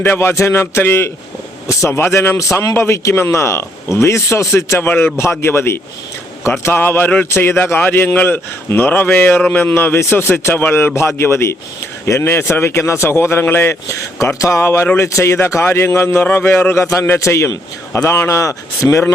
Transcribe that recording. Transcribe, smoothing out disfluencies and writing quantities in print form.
വചനത്തിൽ വചനം സംഭവിക്കുമെന്ന് വിശ്വസിച്ചവൾ ഭാഗ്യവതി. കർത്താവ് അരുൾ ചെയ്ത കാര്യങ്ങൾ നിറവേറുമെന്ന് വിശ്വസിച്ചവൾ ഭാഗ്യവതി. എന്നെ ശ്രവിക്കുന്ന സഹോദരങ്ങളെ, കർത്താവ് അരുളി ചെയ്ത കാര്യങ്ങൾ നിറവേറുക തന്നെ ചെയ്യും. അതാണ് സ്മിർണ.